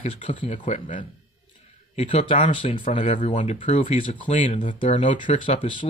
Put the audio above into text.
His cooking equipment. He cooked honestly in front of everyone to prove he's a clean and that there are no tricks up his sleeve.